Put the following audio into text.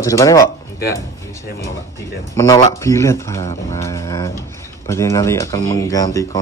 Ceritanya kok? Enggak, ini saya menolak bilet. Menolak bilet, parah. Berarti nanti akan mengganti.